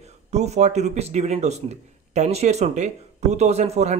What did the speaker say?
240 rupees dividend వస్తుంది. 10 shares ఉంటే 2400.